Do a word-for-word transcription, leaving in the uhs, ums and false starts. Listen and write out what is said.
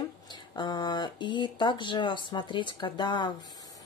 И также смотреть, когда